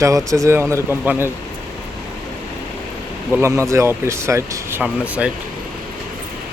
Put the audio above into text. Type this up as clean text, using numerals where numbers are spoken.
এটা হচ্ছে যে আমাদের কোম্পানির, বললাম না যে অফিস সাইট, সামনের সাইট।